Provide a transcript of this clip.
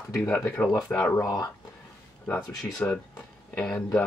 To do that. They could have left that raw. That's what she said. And